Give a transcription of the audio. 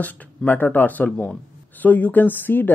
Metatarsal bone. So you can see